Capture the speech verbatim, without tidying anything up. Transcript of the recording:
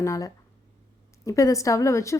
அதனால் இப்போ இதை ஸ்டவ்வில் வச்சு.